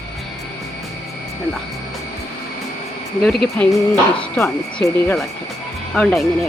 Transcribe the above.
കണ്ടോ, ഗൗരിക്ക് ഭയങ്കര ഇഷ്ടമാണ് ചെടികളൊക്കെ. അതുകൊണ്ടാണ് ഇങ്ങനെ.